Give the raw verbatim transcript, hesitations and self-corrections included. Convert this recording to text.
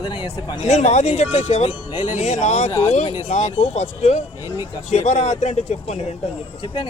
చేస్తే పని నేను వాదించట్లేదు. శివ నే- నాకు నాకు ఫస్ట్ నేను మీకు శివరాత్రి అంటే చెప్పండి, వింటాను చెప్పు. చెప్పాను.